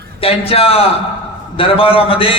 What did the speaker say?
त्यांच्या दरबारामध्ये.